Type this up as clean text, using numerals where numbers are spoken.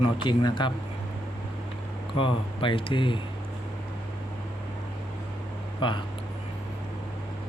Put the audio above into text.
เอาจริงนะครับ ก็ไปที่ ฝาก